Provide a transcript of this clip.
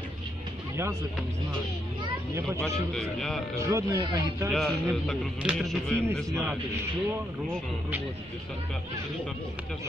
Я закон знаю. Я Ну, бачу, що бачите, жодної агітації не було. так розумію, Це традиційне що ви не свято, знаєте. щороку Що проводиться. 55, 54 стаття.